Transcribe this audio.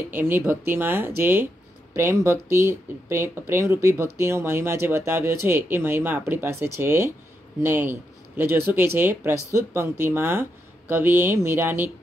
એમની ભક્તિમાં જે પ્રેમ ભક્તિ, પ્રેમરૂપી ભક્તિનો મહિમા જે બતાવ્યો છે એ મહિમા આપણી પાસે છે નહીં. એટલે જો શું કહે છે, પ્રસ્તુત પંક્તિમાં કવિએ મીરાની